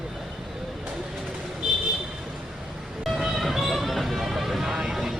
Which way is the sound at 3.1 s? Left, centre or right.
Centre.